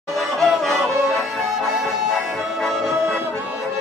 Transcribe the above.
(no speech)